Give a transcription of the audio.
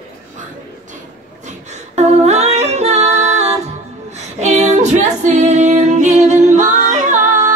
1, 2, 3. Oh, I'm not interested in giving my heart.